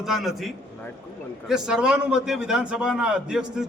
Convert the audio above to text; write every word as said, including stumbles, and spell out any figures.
નથી કે સર્વાનુમતે વિધાનસભાના અધ્યક્ષથી.